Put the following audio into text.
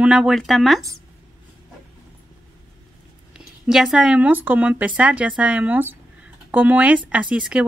Una vuelta más. Ya sabemos cómo empezar, ya sabemos cómo es, así es que